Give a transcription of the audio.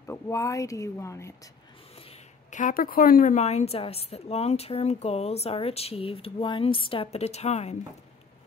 But why do you want it? Capricorn reminds us that long-term goals are achieved one step at a time.